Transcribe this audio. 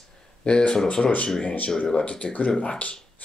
で、そろそろ周辺症状が出てくる秋。